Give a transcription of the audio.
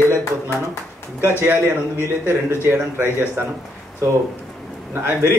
చేయలేకపోతున్నాను, ఇంకా చేయాలి అని ఉంది. వీలైతే రెండు చేయడానికి ట్రై చేస్తాను. So I'm very